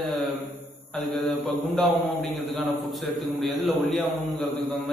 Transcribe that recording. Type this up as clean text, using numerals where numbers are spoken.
அதுக்கு இப்போ குண்டாகணும் அப்படிங்கிறதுக்கான ஃபுட்ஸ் எடுத்துக்க முடியாது, இல்லை ஒல்லியாகணுங்கிறதுக்கு தகுந்த மாதிரி.